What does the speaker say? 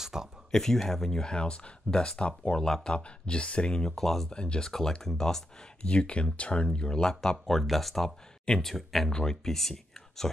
Desktop. If you have in your house desktop or laptop just sitting in your closet and just collecting dust, you can turn your laptop or desktop into Android PC. So